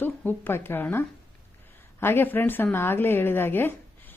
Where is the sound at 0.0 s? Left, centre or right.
Left.